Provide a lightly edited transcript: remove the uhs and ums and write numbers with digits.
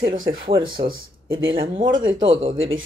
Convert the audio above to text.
Los esfuerzos en el amor de todo, de